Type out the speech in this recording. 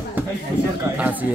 Así.